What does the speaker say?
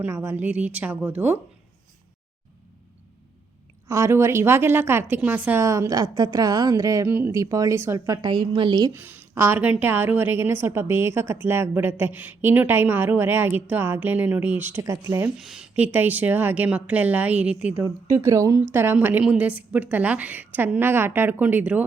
ನಾವು ಅಲ್ಲಿ ರೀಚ್ ಆಗೋದು 6:30. ಇವಾಗೆಲ್ಲ ಕಾರ್ತಿಕ್ ಮಾಸ ಹತ್ತತ್ರ, ಅಂದರೆ ದೀಪಾವಳಿ ಸ್ವಲ್ಪ ಟೈಮಲ್ಲಿ 6 ಗಂಟೆ 6:30ಗೆ ಸ್ವಲ್ಪ ಬೇಗ ಕತ್ತಲೆ ಆಗಿಬಿಡುತ್ತೆ. ಇನ್ನು ಟೈಮ್ 6:30 ಆಗಿತ್ತು, ಆಗಲೇ ನೋಡಿ ಎಷ್ಟು ಕತ್ತಲೆ. ಹಿತೈಷ್ ಹಾಗೆ ಮಕ್ಕಳೆಲ್ಲ ಈ ರೀತಿ ದೊಡ್ಡ ಗ್ರೌಂಡ್ ಥರ ಮನೆ ಮುಂದೆ ಸಿಕ್ಬಿಡ್ತಲ್ಲ, ಚೆನ್ನಾಗಿ ಆಟ ಆಡ್ಕೊಂಡಿದ್ರು.